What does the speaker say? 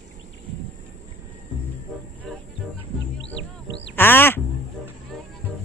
Ah!